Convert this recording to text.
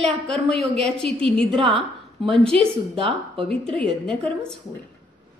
कर्मयोग्याची ती निद्रा म्हणजे सुद्धा पवित्र यज्ञकर्मच होय.